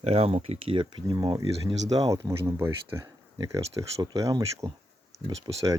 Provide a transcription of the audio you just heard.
Рамок, які я піднімав із гнізда, от можна бачити якраз 300 рамочку безпосередньо.